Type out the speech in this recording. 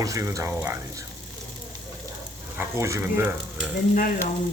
수 있는 장어가 아니죠. 갖고 오시는데 예. 맨날 나오는.